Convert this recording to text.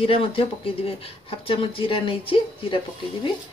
ଜିରା ମଧ୍ୟ ପକାଇଦେବି। ହାଫ୍ ଚାମଚ ଜିରା ନେଇଛି, ଜିରା ପକାଇଦେବି।